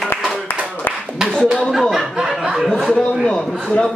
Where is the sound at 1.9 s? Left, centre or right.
Centre.